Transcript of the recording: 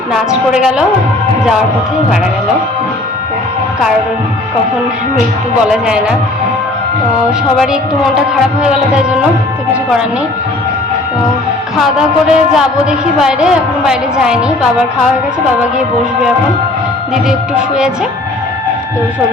নাচ করে গেল, যাওয়ার পথেই মারা গেল। কারণ কখন মৃত্যু বলা যায় না। তো সবারই একটু মনটা খারাপ হয়ে গেল, তাই জন্য তো কিছু করার নেই। তো খাওয়া দাওয়া করে যাবো দেখি বাইরে, এখন বাইরে যায়নি, বাবার খাওয়া হয়ে গেছে, বাবা গিয়ে বসবে এখন। দিদি একটু শুয়েছে। তো।